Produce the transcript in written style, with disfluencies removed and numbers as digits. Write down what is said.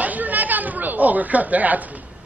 Your neck on the roof. Oh, we'll cut that.